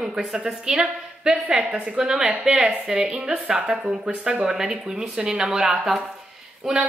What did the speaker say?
Con questa taschina perfetta secondo me per essere indossata con questa gonna di cui mi sono innamorata. Una